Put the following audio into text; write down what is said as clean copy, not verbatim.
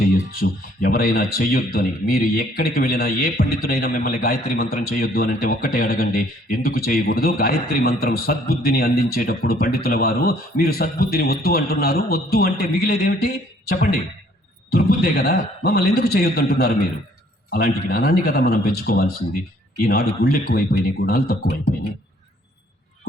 చేయొచ్చు. ఎవరైనా చెయ్యొద్దు అని మీరు ఎక్కడికి వెళ్ళినా ఏ పండితుడైనా మిమ్మల్ని గాయత్రి మంత్రం చేయొద్దు అని అంటే ఒక్కటే అడగండి, ఎందుకు చేయకూడదు? గాయత్రి మంత్రం సద్బుద్ధిని అందించేటప్పుడు పండితుల వారు మీరు సద్బుద్ధిని వద్దు అంటున్నారు. వద్దు అంటే మిగిలేదేమిటి చెప్పండి? దుర్బుద్ధే కదా. మమ్మల్ని ఎందుకు చేయొద్దు అంటున్నారు మీరు? అలాంటి జ్ఞానాన్ని కదా మనం పెంచుకోవాల్సింది. ఈనాడు గుళ్ళు ఎక్కువైపోయినాయి, గుణాలు తక్కువైపోయినాయి.